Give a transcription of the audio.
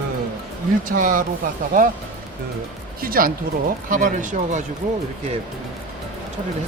1차로 갖다가 튀지 않도록 카바를 씌워가지고 이렇게 처리를.